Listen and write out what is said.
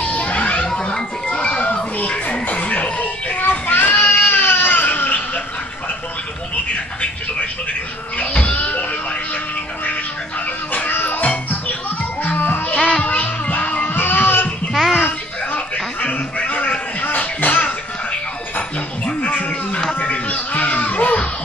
Gyűjtsön életerőt télire!